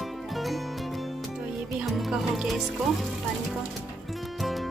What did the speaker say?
तो ये भी हम लोग का हो गया, इसको पानी को।